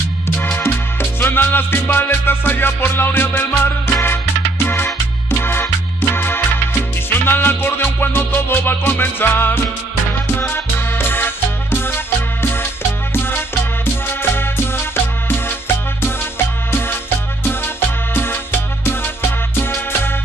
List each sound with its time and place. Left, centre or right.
1.2 s music: left
16.7 s music: left